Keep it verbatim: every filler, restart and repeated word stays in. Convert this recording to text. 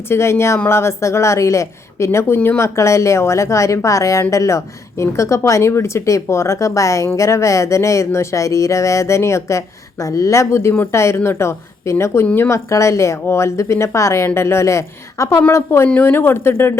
കഴിഞ്ഞാൽ നമ്മളെ അവസ്ഥകൾ അറിയില്ലേ? പിന്നെ കുഞ്ഞു മക്കളല്ലേ, ഓലെ കാര്യം പറയാണ്ടല്ലോ. എനിക്കൊക്കെ പനി പിടിച്ചിട്ടേ പുറമൊക്കെ ഭയങ്കര വേദനയായിരുന്നു, ശരീരവേദനയൊക്കെ നല്ല ബുദ്ധിമുട്ടായിരുന്നു കേട്ടോ. പിന്നെ കുഞ്ഞു മക്കളല്ലേ, ഓലത് പിന്നെ പറയണ്ടല്ലോ അല്ലേ. അപ്പോൾ നമ്മളെ പൊന്നൂന് കൊടുത്തിട്ടുണ്ട്.